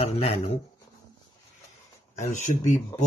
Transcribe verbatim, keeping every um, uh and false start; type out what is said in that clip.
Nano, and should be.